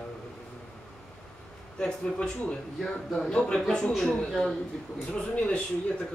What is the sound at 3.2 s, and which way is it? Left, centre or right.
A man's voice, centre.